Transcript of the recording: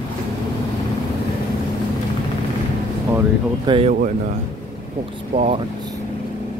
For the hotel and pork spots.